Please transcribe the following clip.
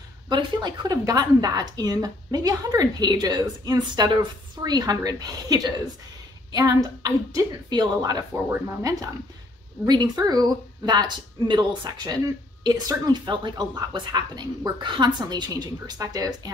But I feel I could have gotten that in maybe 100 pages instead of 300 pages. And I didn't feel a lot of forward momentum. Reading through that middle section, it certainly felt like a lot was happening. We're constantly changing perspectives.